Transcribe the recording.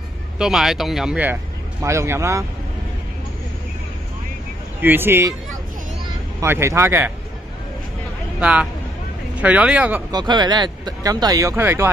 都買凍飲嘅，買凍飲啦，魚翅同埋其他嘅。嗱，除咗呢個區域咧，咁第二個區域都係。